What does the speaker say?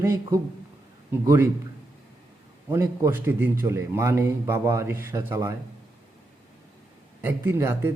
খুব গরিব, অনেক কষ্টে দিন চলে। মা নেই, বাবা রিক্সা চালায়। একদিন রাতে।